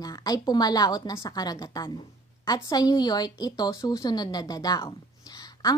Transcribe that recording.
Ay pumalaot na sa karagatan. At sa New York ito susunod na dadaong. Ang